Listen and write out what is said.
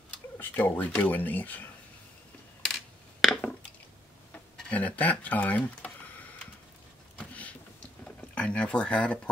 Still redoing these. And at that time, I never had a